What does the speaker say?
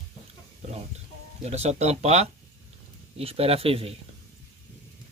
Pronto. Agora é só tampar e esperar ferver.